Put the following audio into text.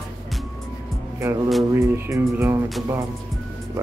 Got a little red shoes on at the bottom.